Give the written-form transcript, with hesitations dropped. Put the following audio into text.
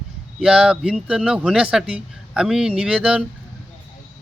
या भिंत न होण्यासाठी आम्ही निवेदन.